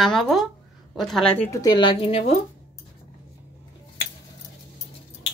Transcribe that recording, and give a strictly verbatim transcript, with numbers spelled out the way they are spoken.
নামাবো, ও থালাতে একটু তেল লাগিয়ে নেব।